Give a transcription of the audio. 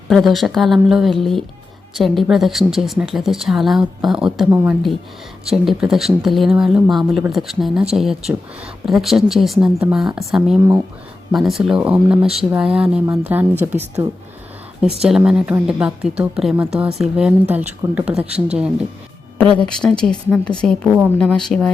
ప్రదోషకాలంలో వెళ్ళి చండీ ప్రదక్షిణ చేసినట్లయితే చాలా ఉత్తమం అండి. చండీ ప్రదక్షిణ తెలియని వాళ్ళు మామూలు ప్రదక్షిణ అయినా చేయొచ్చు. ప్రదక్షిణ చేసినంత సమయము మనసులో ఓం నమ శివాయ అనే మంత్రాన్ని జపిస్తూ నిశ్చలమైనటువంటి భక్తితో, ప్రేమతో ఆ శివయ్యను తలుచుకుంటూ ప్రదక్షిణ చేయండి. ప్రదక్షిణ చేసినంతసేపు ఓం నమ శివాయ.